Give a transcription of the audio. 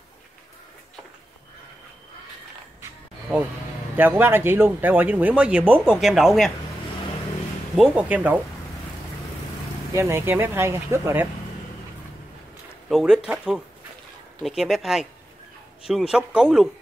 Rồi, chào cô bác anh chị luôn. Tại bò Vinh Nguyễn mới về 4 con kem đậu nha. 4 con kem đậu. Kem này kem F2 nha, rất là đẹp. Đồ đích hết phương. Này kem F2. Xương sóc cối luôn.